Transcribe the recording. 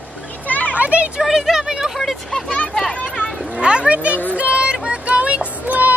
I think Jordan's having a heart attack in the back. Everything's good. We're going slow.